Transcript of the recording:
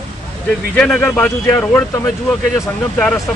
જે વિજયનગર બાજુ જે આ રોડ તમે જુઓ કે જે સંગમ ચાર રસ્તા.